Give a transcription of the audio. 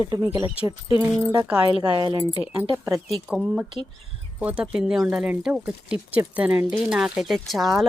చెట్టు మీకు ఇలా చెట్టు నిండా కాయలు కాయాలంటే, అంటే ప్రతి కొమ్మకి పూత పిందె ఉండాలంటే ఒక టిప్ చెప్తానండి. నాకైతే చాలా.